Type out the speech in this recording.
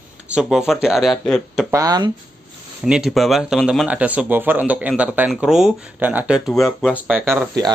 Subwoofer di area depan. Ini di bawah teman-teman ada subwoofer untuk entertain crew dan ada dua buah speaker di